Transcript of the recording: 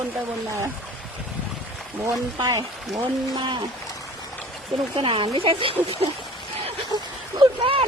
วนไปวนมา วนไปวนมา สนุกสนานไม่ใช่สนุกสนาน คุณแม่